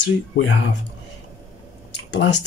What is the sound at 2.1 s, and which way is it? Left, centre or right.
Speech, left.